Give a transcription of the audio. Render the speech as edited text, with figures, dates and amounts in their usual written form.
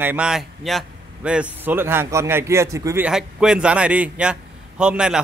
Ngày mai nhá. Về số lượng hàng, còn ngày kia thì quý vị hãy quên giá này đi nhá. Hôm nay là.